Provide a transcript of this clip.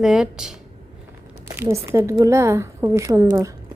ব্রেসলেটগুলা খুবই সুন্দর।